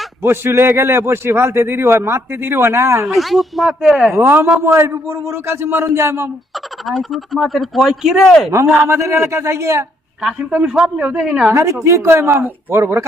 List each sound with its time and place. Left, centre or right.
0.2 s a man's voice: right
3.1 s speech: centre
4.1 s a man's voice: right
6.8 s speech: centre
8.9 s a man's voice: right
10.5 s a man's voice: centre
11.5 s a man's voice: right